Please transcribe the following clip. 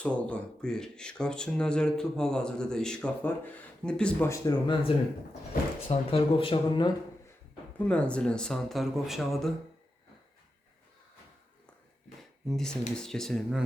Solda bu yer şkaf üçün nəzərdə tutulub. Hal-hazırda da şkaf var. İndi biz başlayırıq mənzilin sanitar qovşağından. Bu mənzilin sanitar qovşağıdır. İndi isə biz keçirik.